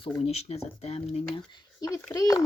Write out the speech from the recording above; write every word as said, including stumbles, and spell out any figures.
Сонячне затемнення. І відкриємо.